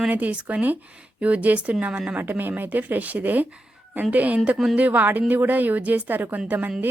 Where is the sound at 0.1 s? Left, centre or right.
Right.